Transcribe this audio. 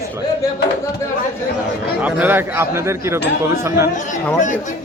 আপনাদের কিরকম কমিশন নেন? আমাদের।